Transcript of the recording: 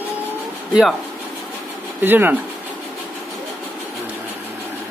ఇయ్యో ఇది నాన్న.